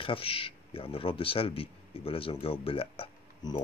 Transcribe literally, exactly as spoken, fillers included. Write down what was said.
يخافش، يعني الرد سلبي، يبقى لازم أجاوب بلأ، non.